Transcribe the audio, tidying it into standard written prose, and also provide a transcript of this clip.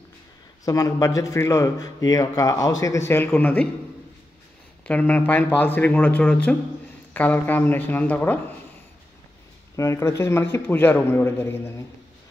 So మనకు budget ఫ్రీలో ఈ యొక్క హౌస్ అయితే సేల్కి ఉన్నది. చూడండి, మన పైన పాల్ సీలింగ్ కూడా చూడొచ్చు. కలర్ కాంబినేషన్ అంతా కూడా. ఇక్కడ వచ్చేసి మనకి పూజా రూమ్ ఇవ్వడం జరిగిందండి.